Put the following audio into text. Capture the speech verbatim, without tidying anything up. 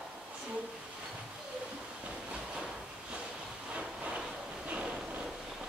Ҫук.